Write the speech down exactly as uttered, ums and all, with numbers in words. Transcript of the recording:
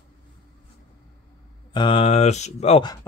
Uh, oh,